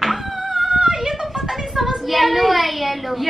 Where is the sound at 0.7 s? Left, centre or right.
Right.